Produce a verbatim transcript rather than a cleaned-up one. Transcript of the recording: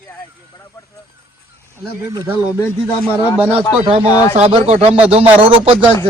એટલે ભાઈ, બધા લોબેનથી જ આ મારા બનાસકાંઠામાં, સાબરકાંઠામાં બધો મારો રોપ જ જાય છે.